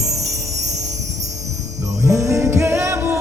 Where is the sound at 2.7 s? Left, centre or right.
Right.